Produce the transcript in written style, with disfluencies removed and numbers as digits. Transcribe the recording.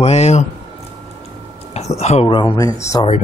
Well, hold on a minute. Sorry.